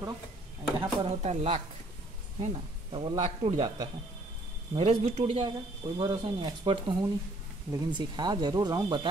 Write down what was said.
यहाँ पर होता है लाख, है ना, तो वो लाख टूट जाता है, मेरे से भी टूट जाएगा, कोई भरोसा नहीं, एक्सपर्ट तो हूँ नहीं, लेकिन सिखा जरूर रहा हूँ, बता।